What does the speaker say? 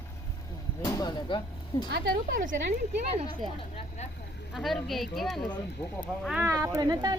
આ તો રૂપારું છે રાણી, કેવાનું છે આ? હરગે કેવાનું છે? આ આપણે નતા.